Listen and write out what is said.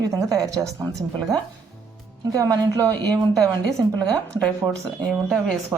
ఈ విధంగా తయారు చేస్తాం సింపుల్గా. ఇంకా మన ఇంట్లో ఏముంటాయండి, సింపుల్గా డ్రై ఫ్రూట్స్ ఏముంటే అవి వేసుకోవాలి.